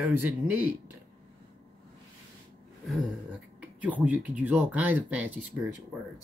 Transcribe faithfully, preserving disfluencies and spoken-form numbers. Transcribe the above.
Those in need. You could use all kinds of fancy spiritual words.